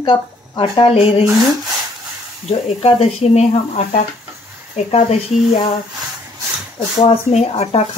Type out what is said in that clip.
Cup आटा ले रही हूँ, जो एकादशी में हम आटा, एकादशी या उपवास में आटा।